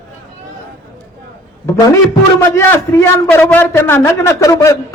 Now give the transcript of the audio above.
मणिपूर मधल्या स्त्रियांबरोबर त्यांना नग्न करू.